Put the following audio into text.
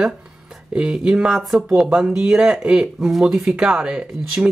Il mazzo può bandire e modificare il cimitero.